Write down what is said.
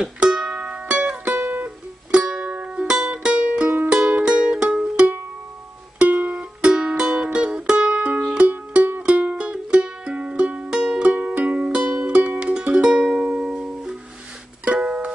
(no speech)